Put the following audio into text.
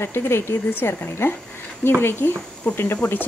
Great ചെയ്ത് ചേർക്കണില്ല. ഇനി ഇതിലേക്ക് പുട്ടിന്റെ പൊടി.